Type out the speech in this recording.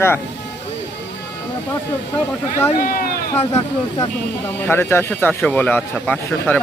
আমরা 500, 550 চাই, 450, 400 পর্যন্ত দাম। 450, 400 বলে। আচ্ছা, 500, সাড়ে।